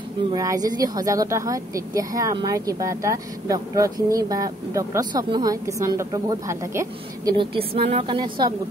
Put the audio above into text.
ৰাইজে যদি সজাগতা হয়, তেতিয়াহে আমাৰ কিবা এটা ডক্তৰখিনি বা ডক্তৰ চব নহয়, কিছুমান ডক্তৰ বহুত ভাল থাকে, কিন্তু কিছুমানৰ কাৰণে চব।